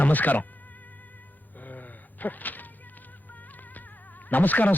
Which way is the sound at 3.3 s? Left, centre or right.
Left.